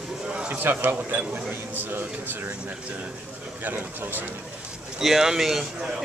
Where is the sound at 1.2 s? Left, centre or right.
Right.